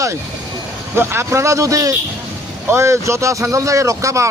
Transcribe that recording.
তো আপনারা যদি ওই জুতা স্যান্ডেল থেকে রক্ষা পান।